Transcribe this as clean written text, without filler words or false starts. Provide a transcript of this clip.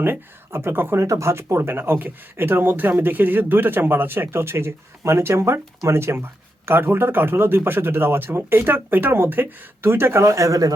আপনার কখনো এটা ভাঁজ পড়বে না। ওকে, এটার মধ্যে আমি দেখিয়ে দিয়েছি দুইটা চেম্বার আছে, একটা হচ্ছে এই যে money chamber, money chamber, card holder, card holder দুই পাশে দুটো দেওয়া আছে এবং এটার মধ্যে দুইটা কালার অ্যাভেলেবেল।